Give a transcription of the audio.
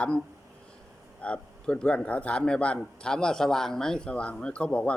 ม เพื่อนๆเขาถามแม่บ้าน ถามว่าสว่างไหมสว่างไหมเขาบอกว่า